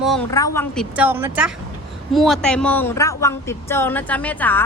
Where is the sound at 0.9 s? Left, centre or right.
Centre.